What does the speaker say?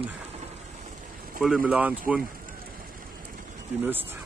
Voll im Elan drin. Die Mist.